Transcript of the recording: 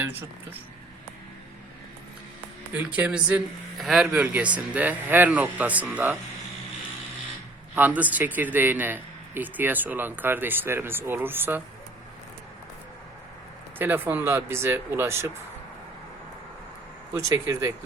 Mevcuttur. Ülkemizin her bölgesinde, her noktasında andız çekirdeğine ihtiyaç olan kardeşlerimiz olursa telefonla bize ulaşıp bu çekirdekleri